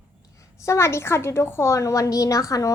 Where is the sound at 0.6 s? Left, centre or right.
Left.